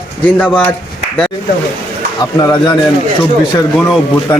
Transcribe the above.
জিন্দাবাদ। আপনারা জানেন 24-এর গণ অভ্যুত্থান।